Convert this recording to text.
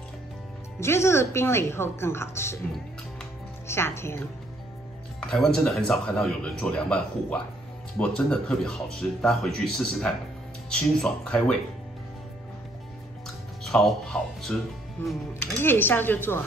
我觉得这个冰了以后更好吃。夏天。台湾真的很少看到有人做凉拌瓠瓜，我真的特别好吃，大家回去试试看，清爽开胃，超好吃。而且一下就做。